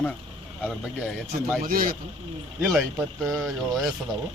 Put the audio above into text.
ಅದ್ರ ಬಗ್ಗೆ ಹೆಚ್ಚಿನ ಮಾಹಿತಿ ಇಲ್ಲ. 27 ವಯಸ್ಸದವು.